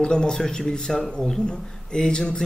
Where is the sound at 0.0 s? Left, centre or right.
Centre.